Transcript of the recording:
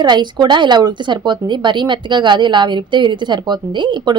Rice కూడా ఇలా ఉడికితే సరిపోతుంది, మరీ మెత్తగా కాదు, ఇలా విరిపితే విరిగితే సరిపోతుంది. ఇప్పుడు